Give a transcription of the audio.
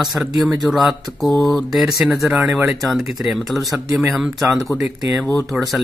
सर्दियों में जो रात को देर से नजर आने वाले चांद की तरह, मतलब सर्दियों में हम चांद को देखते हैं वो थोड़ा सा।